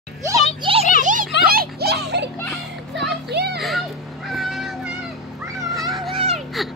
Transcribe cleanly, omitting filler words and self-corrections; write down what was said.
So cute.